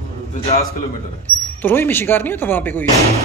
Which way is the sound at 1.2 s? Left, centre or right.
Centre.